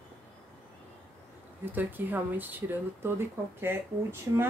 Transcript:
Eu tô aqui realmente tirando toda e qualquer última.